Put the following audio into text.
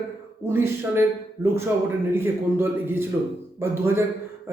19 সালের লোকসভা ভোটের নিরিখে কোন দল এগিয়েছিল বা 2000।